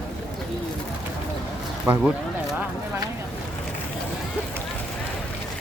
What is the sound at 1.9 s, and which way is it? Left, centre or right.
Speech, right.